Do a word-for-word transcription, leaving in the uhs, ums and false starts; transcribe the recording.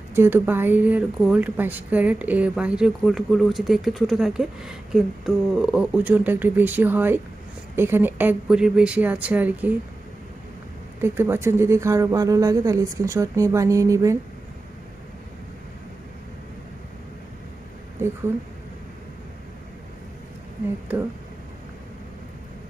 যেহেতু বাইরের গোল্ড বাইশ ক্যারেট, বাইরের গোল্ডগুলো হচ্ছে দেখতে ছোট থাকে কিন্তু ওজনটা একটু বেশি হয়। এখানে এক ভরির বেশি আছে আর কি। দেখতে পাচ্ছেন, যদি কারো ভালো লাগে তাহলে স্ক্রিনশট নিয়ে বানিয়ে নেবেন। দেখুন এই তো।